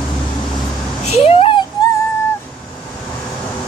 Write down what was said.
Here I go!